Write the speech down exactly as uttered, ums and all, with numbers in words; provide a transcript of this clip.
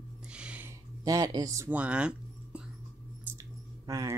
That is why I